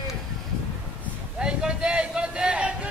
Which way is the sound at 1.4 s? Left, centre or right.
Centre.